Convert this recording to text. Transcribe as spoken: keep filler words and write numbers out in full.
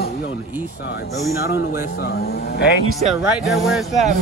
We on the east side, bro. We not on the west side. Hey, he said right there where it's at.